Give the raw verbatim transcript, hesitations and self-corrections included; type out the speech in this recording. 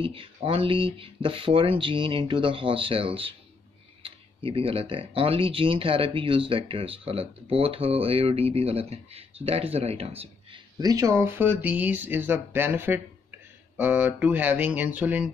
Only the foreign gene into the host cells, ये भी गलत है। Only gene therapy use vectors, गलत। बोथ ए और डी भी गलत है। So that is the right answer. Which of these is the benefit to having insulin?